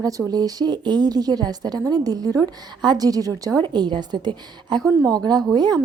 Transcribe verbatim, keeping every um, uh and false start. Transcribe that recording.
আমরা চলে এসে এই দিকের রাস্তাটা, মানে দিল্লি রোড আর জিটি রোড যাওয়ার এই রাস্তাতে। এখন মগরা হয়ে আমরা।